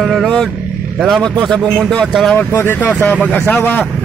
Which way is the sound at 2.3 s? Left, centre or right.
Left.